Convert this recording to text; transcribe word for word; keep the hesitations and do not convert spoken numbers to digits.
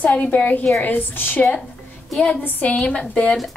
Teddy bear here is Chip. He had the same bib.